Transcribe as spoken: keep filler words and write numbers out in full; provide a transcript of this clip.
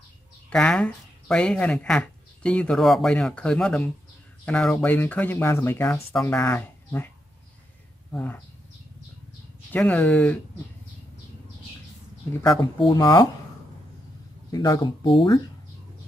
K P ហើយនិង H ចឹងយើងទៅរកបីនឹងឲ្យឃើញមកដើម្បីកាលណារកបីនឹងឃើញយើងបានសមីការស្តង់ដារណាបាទអញ្ចឹងអឺគេប្រើកំពូលមកយើងដោយកំពូល។